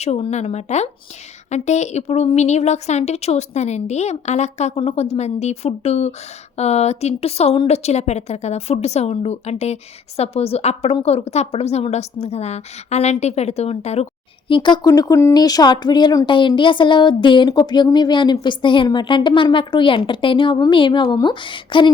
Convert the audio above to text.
చూడననమాట. అంటే ఇప్పుడు mini vlogs లాంటివి చూస్తానండి. అలా కాకుండా కొంతమంది ఫుడ్డు తింటూ సౌండ్ వచ్చేలా పెడతారు కదా! ఫుడ్ సౌండు అంటే సపోజ్ అప్పడం కొరికితే అప్పడం సౌండ్ వస్తుంది కదా! అలాంటివి పెడుతూ ఉంటారు. ఇంకా కొన్ని కొన్ని షార్ట్ వీడియోలు ఉంటాయండి. అసలు దేనికి ఉపయోగం ఇవి అనిపిస్తాయి అనమాట. అంటే మనం అక్కడ ఎంటర్టైన్ అవ్వము, ఏమి అవ్వము. కానీ.